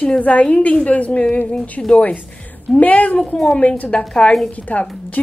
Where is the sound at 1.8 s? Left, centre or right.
Centre.